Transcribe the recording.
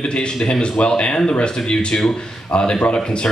Invitation to him as well, and the rest of you too. They brought up concerns.